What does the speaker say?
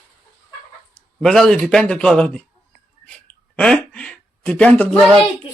बरं जाऊ दे, ती पॅन्ट तुला राहू दे. हं? ती पॅन्ट तुला.